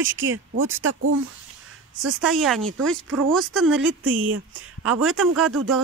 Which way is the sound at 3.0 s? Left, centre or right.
Right.